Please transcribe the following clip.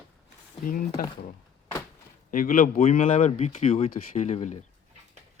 চিন্তা করো, এগুলো বইমেলা আবার বিক্রি হইতো সেই লেভেলের।